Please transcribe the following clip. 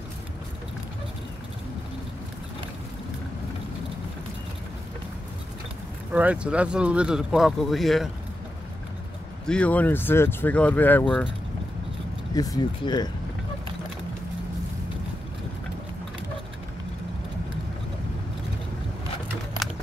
Alright, so that's a little bit of the park over here. Do your own research, figure out where I were, if you care.